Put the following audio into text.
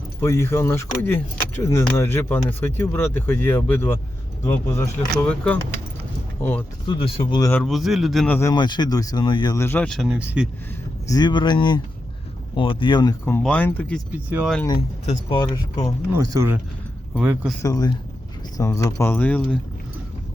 Поїхав на Шкоді, що не знаю, джипа не схотів брати, хоч є обидва два позашляховика. От, тут ось були гарбузи, людина займає, ще й досі воно є лежать, ще не всі зібрані. От, є в них комбайн такий спеціальний, це з паришком. Ну, ось вже викосили, щось там запалили.